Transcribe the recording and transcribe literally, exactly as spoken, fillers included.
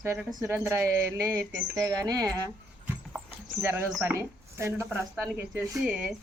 So ఏంటంటే సురేంద్ర వెళ్ళి తెస్తే కానీ జరగదు పని. సో ఏంటంటే ప్రస్తుతానికి వచ్చేసి.